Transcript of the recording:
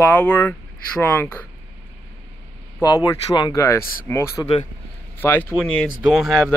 Power trunk, guys. Most of the 528s don't have